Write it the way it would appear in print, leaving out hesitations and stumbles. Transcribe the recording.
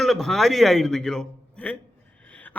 ഭാര്യയായിരുന്നെങ്കിലോ?